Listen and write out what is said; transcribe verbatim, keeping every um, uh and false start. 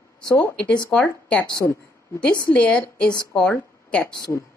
So it is called capsule. This layer is called capsule.